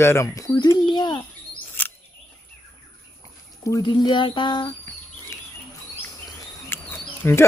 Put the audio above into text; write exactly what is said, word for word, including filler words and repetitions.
വിചാരം. കുരുല്ല, കുരുല്ലാട്ടാ. എനിക്ക്.